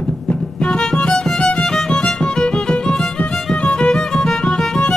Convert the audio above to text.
(no speech)